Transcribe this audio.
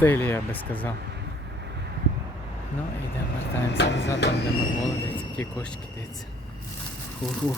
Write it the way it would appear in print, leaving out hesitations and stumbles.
Стилі, я би сказав. Ну, йдемо, вертаємося назад, там, де ми були, дивіться, які кошики, дивіться. Ху-ху.